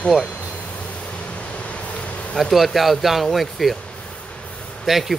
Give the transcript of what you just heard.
Importance. I thought that was Donald Winkfield. Thank you.